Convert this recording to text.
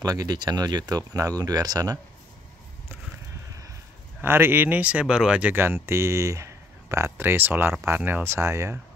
Lagi di channel YouTube Agung Dwi Arsana. Hari ini saya baru aja ganti baterai solar panel saya.